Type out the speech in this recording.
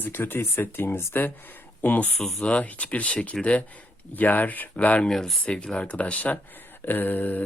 Kötü hissettiğimizde umutsuzluğa hiçbir şekilde yer vermiyoruz sevgili arkadaşlar.